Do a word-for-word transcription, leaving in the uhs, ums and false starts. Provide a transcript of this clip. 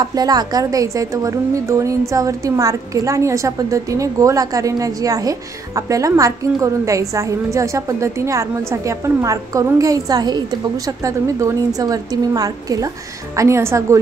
आपल्याला आकार द्यायचा आहे. तर वरून मी दोन इंचावरती मार्क केला आणि अशा पद्धतीने गोल आकाराने जी आहे आपल्याला मार्किंग करून द्यायचं आहे. म्हणजे अशा पद्धतीने आर्महोलसाठी आपण मार्क करून घ्यायचं आहे. इथे बघू शकता तुम्ही दोन इंचावरती मी मार्क केलं आणि असा गोल.